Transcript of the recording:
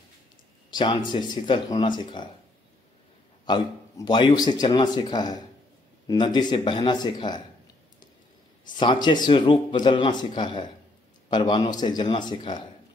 चांद से शीतल होना सीखा है, और वायु से चलना सीखा है, नदी से बहना सीखा है, सांचे से रूप बदलना सीखा है, परवानों से जलना सीखा है।